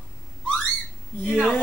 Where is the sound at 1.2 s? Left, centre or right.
Centre.